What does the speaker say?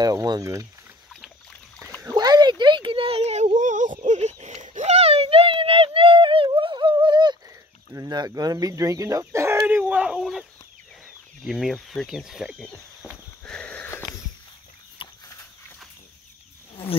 Wondering, why they drinking out of that water? Why they drinking that dirty water? I'm not gonna be drinking no dirty water. Give me a freaking second.